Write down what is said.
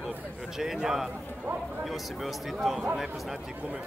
Rođenja. Josip Broz Tito, najpoznatiji kumir.